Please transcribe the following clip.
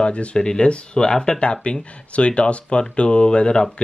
Charge is very less. So after tapping, so it asks for to whether upgrade.